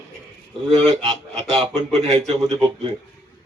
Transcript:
तर आता आपण पण ह्याच्यामध्ये बघतोय.